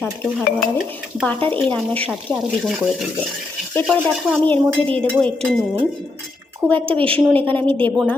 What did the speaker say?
স্বাদকেও ভালো বাড়াবে, বাটার এই রান্নার স্বাদকে আরও দ্বিগুণ করে তুলবে। এরপরে দেখো আমি এর মধ্যে দিয়ে দেবো একটু নুন। খুব একটা বেশি নুন এখানে আমি দেবো না।